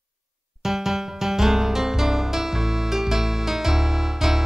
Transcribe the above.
(no speech)